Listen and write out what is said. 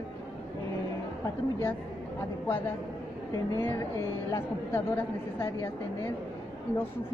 Patrullas adecuadas, tener las computadoras necesarias, tener lo suficiente.